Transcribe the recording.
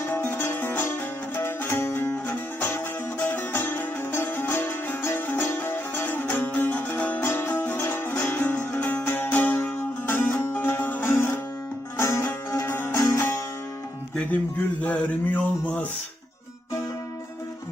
Dedim güllerim yolmaz.